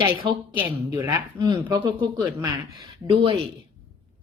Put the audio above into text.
ใจเขาแก่งอยู่แล้วเพราะเขาเกิดมาด้วย